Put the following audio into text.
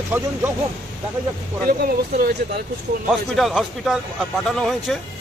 ছজন জখম, দেখা যাক কি করা। কিরকম অবস্থা রয়েছে তার খোঁজ খবর? হসপিটাল পাঠানো হয়েছে।